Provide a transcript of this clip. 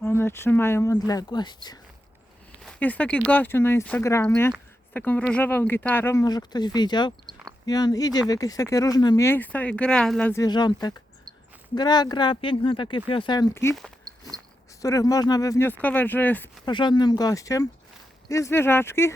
One trzymają odległość. Jest taki gościu na Instagramie z taką różową gitarą, może ktoś widział. I on idzie w jakieś takie różne miejsca i gra dla zwierzątek. Gra, gra piękne takie piosenki, z których można wywnioskować, że jest porządnym gościem. I zwierzaczki.